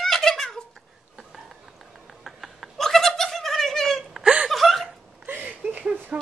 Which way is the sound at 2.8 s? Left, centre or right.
Centre.